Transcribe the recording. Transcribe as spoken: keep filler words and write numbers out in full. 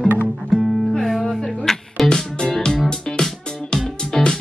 Har jeg jo førerkort.